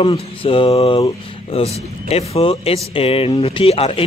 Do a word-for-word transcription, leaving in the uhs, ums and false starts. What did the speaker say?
Uh, F S and T R N.